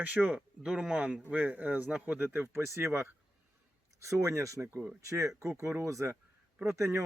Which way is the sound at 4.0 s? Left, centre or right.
Right.